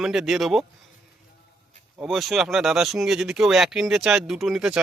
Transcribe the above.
কমেন্টে দিয়ে দেবো। অবশ্যই আপনার দাদার সঙ্গে যদি কেউ একটি নিতে চায়, দুটো নিতে চায়।